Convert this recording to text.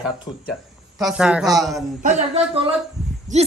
ขาดทุนจัด ถ้าซื้อผ่าน ถ้าอยากได้ตัวละ